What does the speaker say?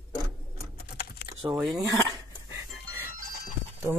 So, ayun nga.